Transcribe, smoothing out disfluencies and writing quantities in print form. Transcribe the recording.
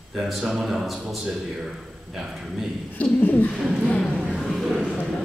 Then someone else will sit here after me.